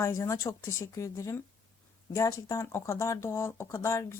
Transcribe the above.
Aycan'a çok teşekkür ederim. Gerçekten o kadar doğal, o kadar güzel.